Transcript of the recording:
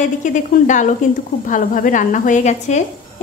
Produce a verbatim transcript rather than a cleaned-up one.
এদিকে দেখুন ডালও কিন্তু খুব ভালোভাবে রান্না হয়ে গেছে।